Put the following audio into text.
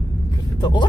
그래도.